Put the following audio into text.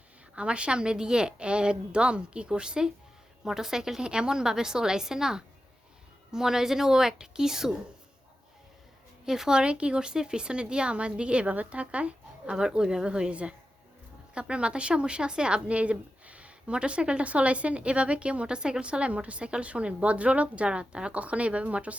আমার সামনে দিয়ে একদম কি করছে, মোটরসাইকেলটা এমনভাবে চলাইছে না, মনে হয় যেন ও একটা কিছু। এরপরে কী করছে, পিছনে দিয়ে আমার দিকে এভাবে তাকায়, আবার ওইভাবে হয়ে যায়। আপনার মাথার সমস্যা আছে, আপনি এই যে মোটরসাইকেলটা চালাইছেন, এভাবে কেউ মোটরসাইকেল চালায়? মোটরসাইকেল শোনেন, ভদ্রলোক যারা, তারা কখনো এভাবে মোটর।